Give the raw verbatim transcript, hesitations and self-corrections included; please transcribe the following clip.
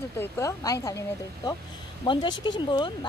애들도 있고요. 많이 달린 애들도. 먼저 시키신 분.